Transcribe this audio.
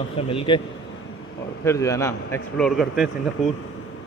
उससे मिल के और फिर जो है ना एक्सप्लोर करते हैं सिंगापुर।